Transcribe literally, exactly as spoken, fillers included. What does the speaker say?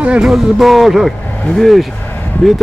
Też o zbożach, wieś. I